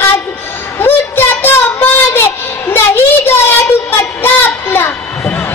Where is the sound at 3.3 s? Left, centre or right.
Left.